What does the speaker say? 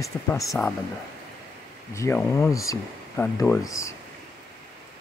Sexta para sábado, dia 11 para 12.